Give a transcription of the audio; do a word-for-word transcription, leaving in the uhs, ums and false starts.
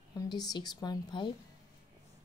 From this six point five.